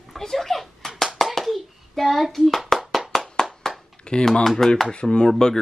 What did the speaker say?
It's okay. Ducky. Ducky. Okay, Mom's ready for some more booger.